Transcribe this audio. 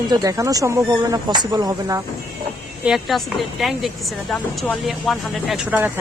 কিন্তু দেখানো সম্ভব হবে না, পসিবল হবে না। এই একটা আছে ট্যাঙ্ক দেখতেছেন, দাম হচ্ছে অনলি 100, 100 টাকা।